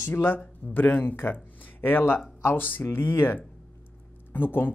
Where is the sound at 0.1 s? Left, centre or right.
Left.